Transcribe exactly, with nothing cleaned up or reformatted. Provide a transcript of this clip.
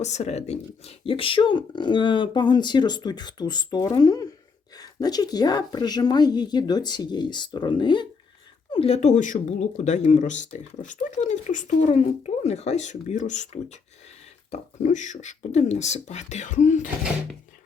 Посередині. Якщо е, пагонці ростуть в ту сторону, значить, я прижимаю її до цієї сторони, ну, для того, щоб було куди їм рости. Ростуть вони в ту сторону, то нехай собі ростуть. Так, ну що ж, будемо насипати ґрунт.